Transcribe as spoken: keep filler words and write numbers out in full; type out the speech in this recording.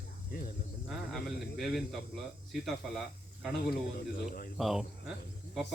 ಆ, ಆಮೇಲೆ ಬೇವಿನ ತಪ್ಪಲು, ಸೀತಾಫಲ, ಕಣಗುಲು ಒಂದಿದು. ವಾವ್. ಆ, ಪಪ್ಪ.